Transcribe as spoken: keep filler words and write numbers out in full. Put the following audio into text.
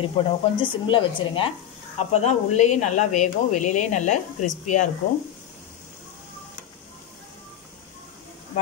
போடணும். கொஞ்சம் சிம்மில் வச்சுருங்க. அப்போ தான் உள்ளேயும் நல்லா வேகும், வெளியிலேயும் நல்லா கிறிஸ்பியாக இருக்கும்.